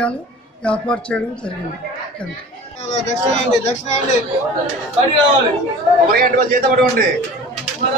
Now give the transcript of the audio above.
ఏర్పాటు చేయడం జరిగింది. దక్షిణ. చేత పట్టుకోండి.